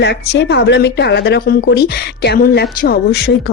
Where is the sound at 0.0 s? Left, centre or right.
Left.